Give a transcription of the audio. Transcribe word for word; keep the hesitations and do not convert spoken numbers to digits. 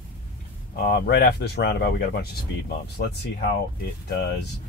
Um, right after this roundabout, we got a bunch of speed bumps. Let's see how it does.